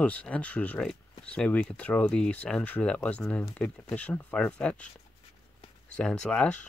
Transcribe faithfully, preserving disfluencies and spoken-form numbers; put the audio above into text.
Sandshrews, right? So maybe we could throw the Sandshrew that wasn't in good condition. Farfetch'd. Sandslash.